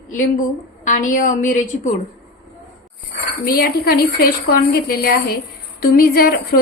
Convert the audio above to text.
लिंबू आणि मिरेची पूड. मी या ठिकाणी फ्रेश कॉर्न घेतलेले आहे. तुम्ही जर